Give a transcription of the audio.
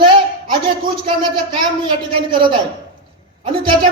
आगेकूच करण्याचं काम मी या ठिकाणी करत आहे आणि त्याच्या.